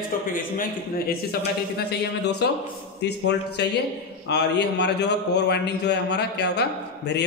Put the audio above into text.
Next topic, इसमें कितना AC supply के लिए कितना चाहिए हमें, 230 वोल्ट चाहिए। और ये हमारा जो है कोर वाइंडिंग जो है हमारा क्या होगा, वेरिएबल।